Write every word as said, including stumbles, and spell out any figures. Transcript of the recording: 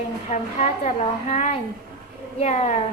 งทำท่าจะร้องไห้ อย่า